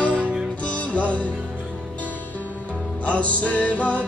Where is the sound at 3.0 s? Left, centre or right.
Left.